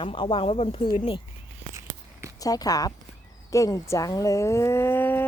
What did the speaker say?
ำเอาวางไว้บนพื้นนี่ ใช่ครับ เก่งจังเล